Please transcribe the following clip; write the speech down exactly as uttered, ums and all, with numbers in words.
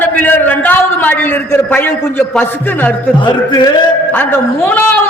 ரெண்டாவது மாடியில் இருக்கிற பையன் கொஞ்சம் பசுக்குன்னு அறுத்து அறுத்து அந்த மூணாவது.